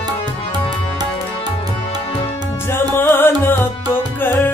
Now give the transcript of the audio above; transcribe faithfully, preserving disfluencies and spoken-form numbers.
जमाना तो कर।